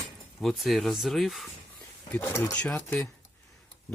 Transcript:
в оцей розрив підключати.